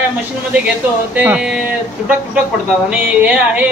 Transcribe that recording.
Machine मध्ये घेतो ते तुटक तुटक पडतात आणि हे आहे.